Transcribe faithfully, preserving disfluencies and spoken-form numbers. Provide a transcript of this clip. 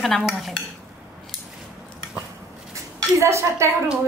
এখন আম্মু মাখাই দিই। পিজার স্বাদটা এখন।